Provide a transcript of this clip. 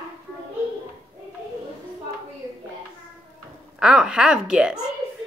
I don't have guests.